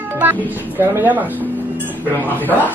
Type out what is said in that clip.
¿Qué ahora me llamas? ¿Pero agitada?